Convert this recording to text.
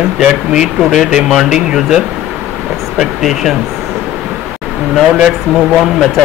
That meet today demanding user expectations. Now let's move on method.